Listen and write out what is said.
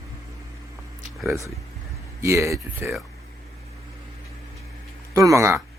그래서 이해해 주세요. 똘망아.